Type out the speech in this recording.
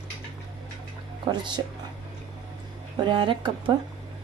കുറച്ച് ഒരു അര കപ്പ്.